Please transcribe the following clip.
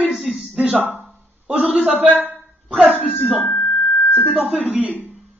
2006 déjà. Aujourd'hui, ça fait presque 6 ans. C'était en février.